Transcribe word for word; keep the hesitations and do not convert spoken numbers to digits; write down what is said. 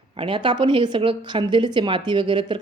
आणि आता आपण हे सगळं खांदलेलंच आहे माती वगैरे, तर.